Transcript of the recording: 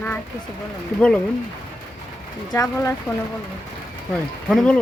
না, কিছু বলো। কি বলো বোন? যা বলার ফোনে বলবো। তাই ফোনে বলবো।